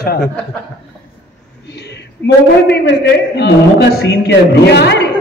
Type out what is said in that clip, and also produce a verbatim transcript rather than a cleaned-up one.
मोमोज नहीं मिलते। मोमो का सीन क्या है ब्रो? यार।